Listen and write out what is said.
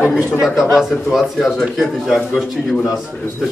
Burmistrzu, taka była sytuacja, że kiedyś jak gościli u nas w